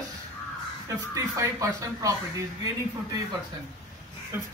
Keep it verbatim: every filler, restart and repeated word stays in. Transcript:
fifty-five percent profit. He is gaining fifty-five percent.